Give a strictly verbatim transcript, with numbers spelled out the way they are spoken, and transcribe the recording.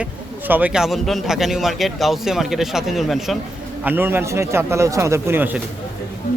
সবাইকে আমন্ত্রণ, Dhaka new market, Gausia মার্কেটের সাথে নূর ম্যানশন। আর নূর ম্যানশনের চারতলা হচ্ছে আমাদের পূর্ণিমা শাড়ি।